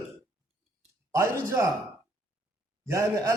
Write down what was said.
Ayrıca yani.